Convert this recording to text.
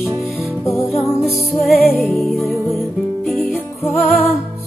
But on this way there will be a cross.